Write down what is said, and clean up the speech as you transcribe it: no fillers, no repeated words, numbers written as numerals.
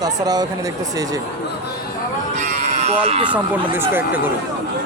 তাছাড়াও এখানে দেখতেছি এই যে কোয়ালিটি সম্পন্ন বেশ কয়েকটা গরু।